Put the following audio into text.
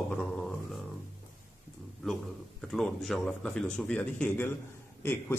Scoprono per loro, diciamo, la filosofia di Hegel, e